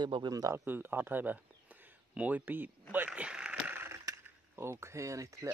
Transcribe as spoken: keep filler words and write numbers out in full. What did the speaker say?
បើវាមិនដល់គឺអត់ហើយបាទមួយ ពីរ បី OK នេះធ្លាក់។